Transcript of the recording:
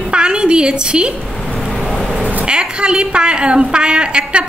পানি দিয়েছি। এক হালি একটা।